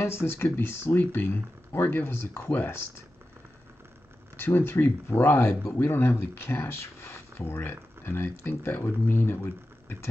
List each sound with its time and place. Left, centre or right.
0.0 s speech: left
4.4 s speech: left